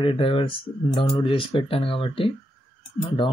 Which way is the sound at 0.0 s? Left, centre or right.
Left.